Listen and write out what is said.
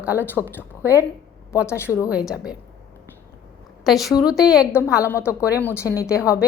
কালো ছোপ ছোপ হয়ে পচা শুরু হয়ে যাবে। তাই শুরুতেই একদম ভালো মতো করে মুছে নিতে হবে।